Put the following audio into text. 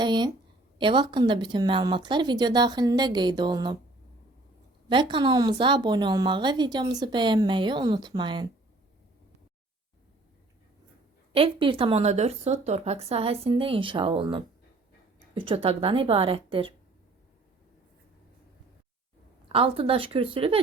Ev haqqında bütün məlumatlar video daxilində qeyd olunub. Və kanalımıza abunə olmağı, videomuzu bəyənməyi unutmayın. Ev 1,4 sot torpaq sahəsində inşa olunub. 3 otaqdan ibarətdir. 6 daş kürsülü və